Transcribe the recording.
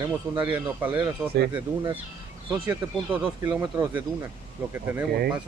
Tenemos un área de nopaleras, otras de dunas. Son 7.2 kilómetros de duna, lo que tenemos más